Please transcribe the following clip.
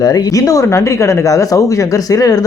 இந்த ஒரு நன்றி கடனுக்காக சவுக்கு சங்கர் சிறையிலிருந்து